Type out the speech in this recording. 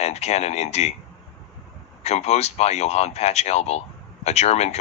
And Canon in D. Composed by Johann Pachelbel, a German